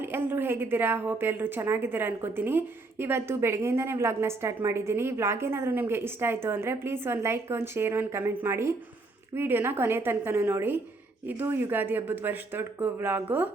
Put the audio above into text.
ಎಲ್ಲರೂ ಹೇಗಿದ್ದೀರಾ? ಹೋಪ್ ಎಲ್ಲರೂ ಚೆನ್ನಾಗಿದ್ದೀರಾ ಅನ್ಕೋತೀನಿ. ಇವತ್ತು ಬೆಳಗ್ಗೆಯಿಂದನೇ ವ್ಲಾಗ್ನ ಸ್ಟಾರ್ಟ್ ಮಾಡಿದ್ದೀನಿ. ವ್ಲಾಗ್ ಏನಾದರೂ ನಿಮಗೆ ಇಷ್ಟ ಆಯಿತು ಅಂದರೆ ಪ್ಲೀಸ್ ಒಂದು ಲೈಕ್, ಒಂದು ಶೇರ್, ಒಂದು ಕಮೆಂಟ್ ಮಾಡಿ. ವಿಡಿಯೋನ ಕೊನೆ ತನಕನೂ ನೋಡಿ. ಇದು ಯುಗಾದಿ ಹಬ್ಬದ ವರ್ಷದೊಡ್ಕು ವ್ಲಾಗು.